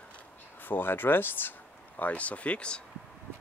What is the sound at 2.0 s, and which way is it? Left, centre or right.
Speech, left.